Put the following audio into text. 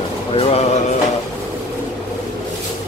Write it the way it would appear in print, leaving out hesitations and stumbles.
أيوه.